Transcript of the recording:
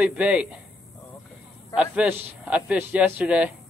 Bait. Oh, okay. I fished yesterday.